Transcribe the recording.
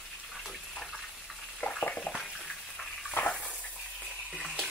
(no speech)